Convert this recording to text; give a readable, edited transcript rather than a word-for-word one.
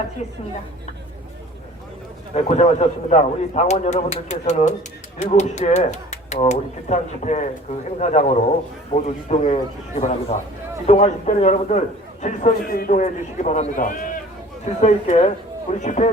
마치겠습니다. 네, 고생하셨습니다. 우리 당원 여러분들께서는 7시에 우리 규탄 집회 그 행사장으로 모두 이동해 주시기 바랍니다. 이동하실 때는 여러분들 질서 있게 이동해 주시기 바랍니다. 질서 있게 우리 집회.